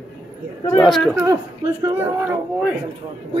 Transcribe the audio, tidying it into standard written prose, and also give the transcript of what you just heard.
Come here, Roscoe. What's going on, old boy?